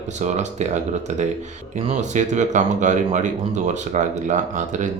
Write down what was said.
ರಸ್ತೆ ಆಗಿರುತ್ತದೆ. ಇನ್ನು ಸೇತುವೆ ಕಾಮಗಾರಿ ಮಾಡಿ ಒಂದು ವರ್ಷಗಳಾಗಿಲ್ಲ, ಆದರೆ.